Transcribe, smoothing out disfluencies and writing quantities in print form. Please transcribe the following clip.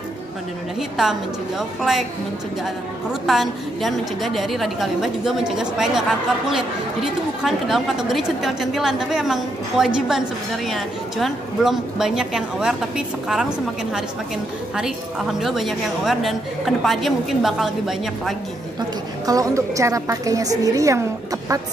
Noda-noda hitam, mencegah flek, mencegah kerutan, dan mencegah dari radikal bebas, juga mencegah supaya nggak kanker kulit. Jadi itu bukan ke dalam kategori centil-centilan, tapi emang kewajiban sebenarnya. Cuman belum banyak yang aware, tapi sekarang semakin hari semakin hari alhamdulillah banyak yang aware, dan kedepannya mungkin bakal lebih banyak lagi. Oke, kalau untuk cara pakainya sendiri yang tepat.